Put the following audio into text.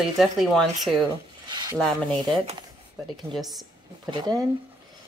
You definitely want to laminate it, but you can just put it in.